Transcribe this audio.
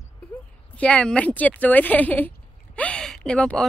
ចាមិនជាតិស្រួយទេនេះបងប្អូន។